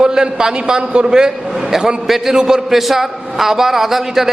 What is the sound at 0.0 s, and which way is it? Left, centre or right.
A man's voice, centre.